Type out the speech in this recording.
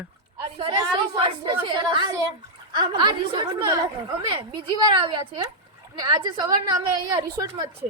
આ રિસોર્ટ મસ્ત છે. આ રિસોર્ટમાં અમે બીજી વાર આવ્યા છે અને આજે સવારના અમે અહીંયા રિસોર્ટમાં જ છે.